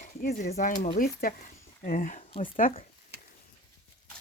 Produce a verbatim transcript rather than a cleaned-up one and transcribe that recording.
І зрізаємо листя ось так.